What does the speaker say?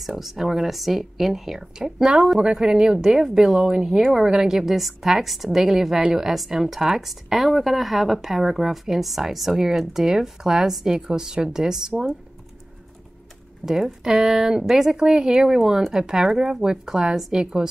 And we're gonna see in here, okay? Now we're gonna create a new div below in here where we're gonna give this text daily value as mtext, and we're gonna have a paragraph inside. So here a div class equals to this one, div, and basically here we want a paragraph with class equals